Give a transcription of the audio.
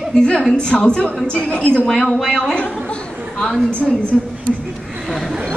你这很吵，在我耳机里面一直歪哦歪哦歪。好，你唱你唱。